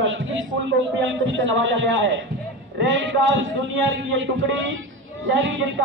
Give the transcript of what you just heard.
इस स्कूल को PM Shri से नवाजा गया है। Red cross junior की ये टुकड़ी शहरी जिनका।